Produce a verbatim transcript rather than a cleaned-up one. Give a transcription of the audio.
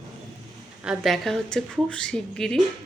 আর দেখা হচ্ছে খুব শিগগিরই।